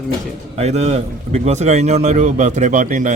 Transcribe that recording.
അതായത് big boss കഴിഞ്ഞ ഒരു ബർത്ത്ഡേ പാർട്ടി ഉണ്ടായിരുന്നു.